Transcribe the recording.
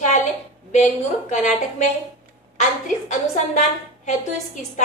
मुख्यालय बेंगलुरु कर्नाटक में है। अंतरिक्ष अनुसंधान हेतु इसकी।